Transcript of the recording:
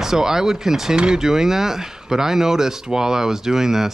So I would continue doing that, but I noticed while I was doing this